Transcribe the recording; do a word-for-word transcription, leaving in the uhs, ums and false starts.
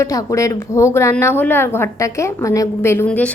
ঠাকুরের ভোগ রান্না হলো আর ঘরটাকে মানে বেলুন দিয়ে।